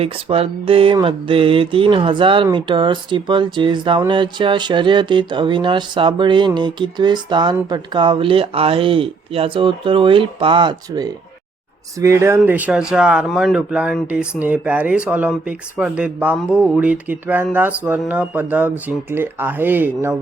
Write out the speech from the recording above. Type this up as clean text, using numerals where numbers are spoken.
स्पर्धेमध्ये 3000 metre steeplechase धावण्याच्या शर्यतीत अविनाश साबळेने कितवे स्थान पटकावले आहे? याचं उत्तर होईल पाचवे. स्वीडन देशाच्या आर्मंड डुप्लांटिसने पॅरिस ऑलिम्पिक स्पर्धेत बांबू उडीत कितव्यांदा सुवर्णपदक जिंकले आहे?